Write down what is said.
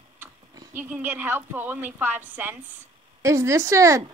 You can get help for only 5 cents. Is this a